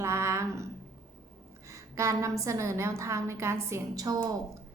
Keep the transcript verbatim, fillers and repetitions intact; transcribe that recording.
ลาง การนำเสนอแนวทางในการเสี่ยงโชค